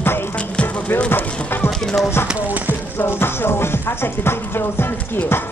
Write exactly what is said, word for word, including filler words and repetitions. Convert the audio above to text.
Baby, you're a real lady. Working those shows, hitting flows and shows. I check the videos and the skills.